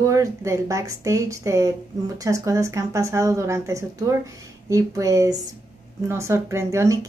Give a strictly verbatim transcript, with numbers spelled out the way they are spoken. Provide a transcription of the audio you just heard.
Del backstage, de muchas cosas que han pasado durante su tour y pues nos sorprendió Nicki.